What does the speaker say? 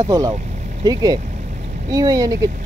लाओ, ठीक है। इवें यानी कि।